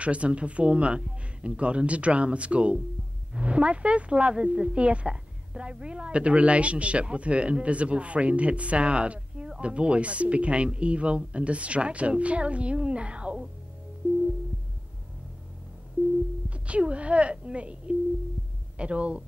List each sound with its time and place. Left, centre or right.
0.0 s speech: right
16.4 s speech: right